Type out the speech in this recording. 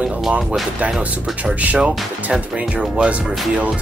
Along with the Dino Supercharged show, the 10th Ranger was revealed.